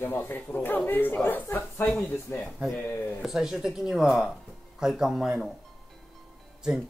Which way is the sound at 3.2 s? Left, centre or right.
Centre.